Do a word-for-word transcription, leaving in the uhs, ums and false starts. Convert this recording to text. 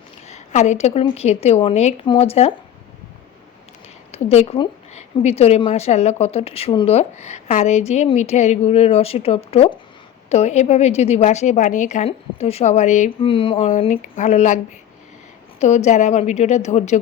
আর এটা করলাম খেতে অনেক মজা। তো দেখুন ভিতরে মাশাআল্লাহ কতটা সুন্দর। আর এই যে মিঠাইয়ের গুঁড়োর রসে টপ টপ। তো এভাবে যদি বাসায় বানিয়ে খান তো সবারই অনেক ভালো লাগবে। তো যারা আমার ভিডিওটা ধৈর্য।